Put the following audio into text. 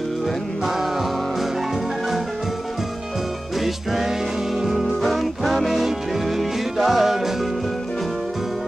In my arms, restrained from coming to you, darling.